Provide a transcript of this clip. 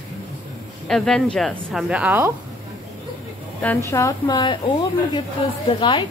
Avengers haben wir auch. Dann schaut mal, oben gibt es drei